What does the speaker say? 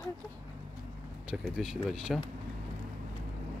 Czekaj, 220.